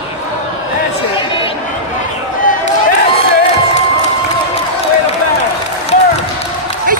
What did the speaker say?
That's it. That's it. Way to battle. Turn.